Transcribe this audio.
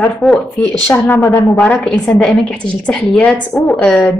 تعرفوا في شهر رمضان المبارك الإنسان دائما كيحتاج للتحليات.